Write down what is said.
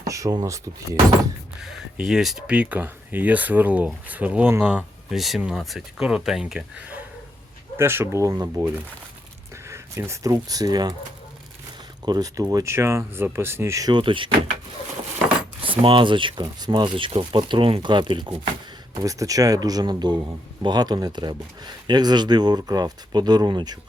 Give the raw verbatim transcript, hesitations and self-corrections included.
Що у нас тут є? Є піка і є сверло. Сверло на вісімнадцять. Коротеньке. Те, що було в наборі. Інструкція користувача, запасні щоточки, смазочка, смазочка в патрон, капельку. Вистачає дуже надовго. Багато не треба. Як завжди, Warcraft, подаруночок.